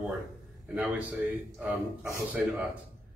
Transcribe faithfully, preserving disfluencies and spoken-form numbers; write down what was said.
Word. And now we say um, Achosenu At.